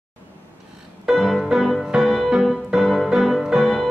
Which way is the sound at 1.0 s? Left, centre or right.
Centre.